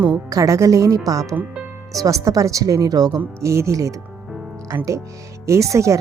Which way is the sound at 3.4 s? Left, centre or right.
Right.